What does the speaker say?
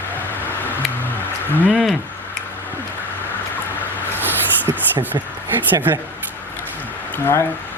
เสียงอะไร ไง